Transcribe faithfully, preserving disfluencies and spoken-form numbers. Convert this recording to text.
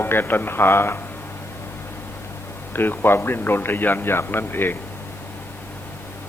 แก่ตัณหา คือความดิ้นรนทะยานอยากนั่นเอง